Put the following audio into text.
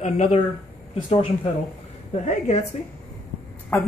Another distortion pedal. But hey, Gatsby. I've